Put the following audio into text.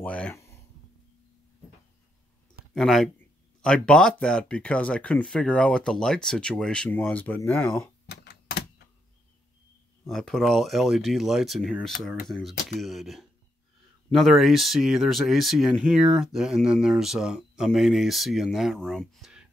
Way. And I bought that because I couldn't figure out what the light situation was, but now I put all LED lights in here so everything's good. Another AC, there's an AC in here, and then there's a main AC in that room.